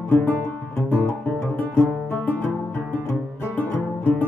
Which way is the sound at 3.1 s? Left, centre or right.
Left.